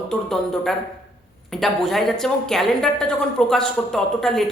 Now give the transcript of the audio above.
অন্তর্দ্বন্দ্বটার এটা বোঝাই যাচ্ছে। এবং ক্যালেন্ডারটা যখন প্রকাশ করতে অতটা লেট